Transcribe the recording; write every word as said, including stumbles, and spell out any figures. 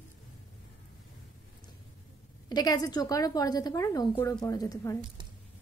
এটাকে as a চোকারও পরা যেতে পারে, লং করেও পরা যেতে পারে।